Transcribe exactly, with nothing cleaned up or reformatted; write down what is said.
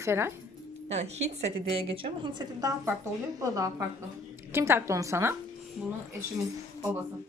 Feray? Yani Hint seti diye geçiyor ama Hint seti daha farklı oluyor. Bu da daha farklı. Kim taktı onu sana? Bunu eşimin babası.